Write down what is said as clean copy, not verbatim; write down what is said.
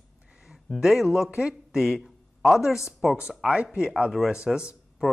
They locate the other spokes' IP addresses.